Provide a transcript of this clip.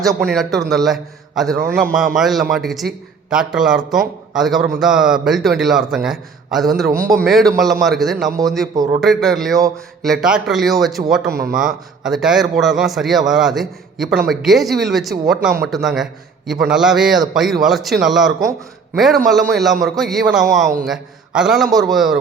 ராஜா பொன்னி நட்டு இருந்தோம்ல, அது ரொம்ப மழையில் மாட்டிக்கிச்சு. டிராக்டரில் அறுத்தோம். அதுக்கப்புறம் தான் பெல்ட் வண்டியில் அறுத்தோங்க. அது வந்து ரொம்ப மேடு பள்ளமாக இருக்குது. நம்ம வந்து இப்போ ரொட்டேட்டர்லேயோ இல்லை டிராக்டர்லேயோ வச்சு ஓட்டணும்னா அது டயர் போடாதெல்லாம் சரியாக வராது. இப்போ நம்ம கேஜ் வீல் வச்சு ஓட்டினா மட்டும்தாங்க இப்போ நல்லாவே அது பயிர் வளர்ச்சி நல்லாயிருக்கும், மேடு பள்ளமும் இல்லாமல் இருக்கும், ஈவனாகவும் ஆகுங்க. அதனால் நம்ம ஒரு.